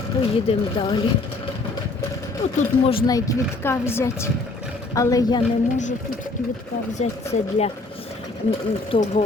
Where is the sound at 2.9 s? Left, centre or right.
Centre.